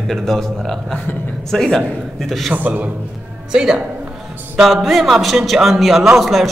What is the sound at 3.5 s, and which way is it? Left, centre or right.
A man's voice, centre.